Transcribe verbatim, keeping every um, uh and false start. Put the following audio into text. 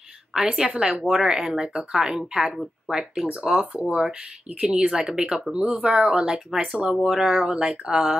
Honestly, I feel like water and like a cotton pad would wipe things off, or you can use like a makeup remover or like micellar water or like a